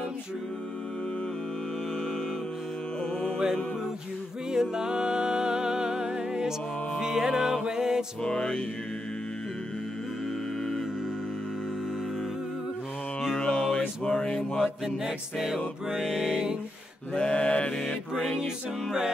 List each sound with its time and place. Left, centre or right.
4.5 s music: centre
8.2 s mantra: centre
13.3 s music: left
15.3 s music: centre
15.9 s music: centre
16.2 s music: centre
17.1 s mantra: left
18.1 s music: centre
18.4 s music: centre